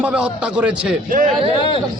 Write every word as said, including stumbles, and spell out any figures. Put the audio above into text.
ভাবে হত্যা করেছে।